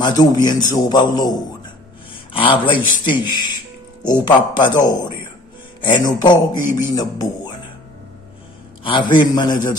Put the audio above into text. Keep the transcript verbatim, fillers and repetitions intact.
Ma tu pienze 'o pallone, 'a PlayStation, 'o pappatorio e nu poco 'e vino buono. 'A femmena te.